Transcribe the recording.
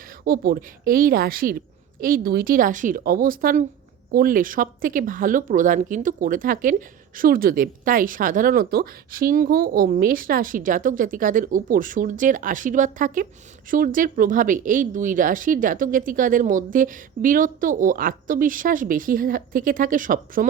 ওপর এই দুইটি রাশির অবস্থান করলে সবথেকে ভালো প্রদান কিন্তু করে থাকেন সূর্যদেব। তাই সাধারণত সিংহ ও মেষ রাশির জাতক জাতিকাদের উপর সূর্যের আশীর্বাদ থাকে। সূর্যের প্রভাবে এই দুই রাশির জাতক জাতিকাদের মধ্যে বীরত্ব ও আত্মবিশ্বাস বেশি থেকে থাকে সবসময়।